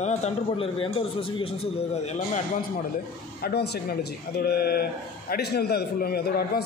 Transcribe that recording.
ஆனால் தண்டர்போர்ட்டில் இருக்கிற எந்த ஒரு ஸ்பெசிஃபிகேஷன்ஸும் இது இருக்காது. எல்லாமே advance model, advance technology, அதோட அடிஷ்னல் தான் இது ஃபுல்லாமே. அதோட அட்வான்ஸ்.